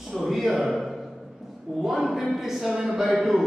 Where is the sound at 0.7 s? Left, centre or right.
Centre.